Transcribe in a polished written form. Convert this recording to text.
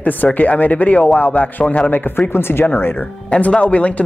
This circuit, I made a video a while back showing how to make a frequency generator, and so that will be linked in